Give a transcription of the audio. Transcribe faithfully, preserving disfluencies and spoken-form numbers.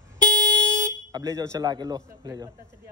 अब ले जाओ चला के, लो ले जाओ।